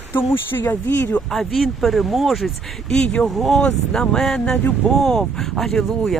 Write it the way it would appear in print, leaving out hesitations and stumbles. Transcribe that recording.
Тому що я вірю, а він переможець, і його знамена любов. Алілуя!